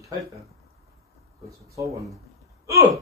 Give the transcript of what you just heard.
Kalt werden. Sollst du zaubern. Oh!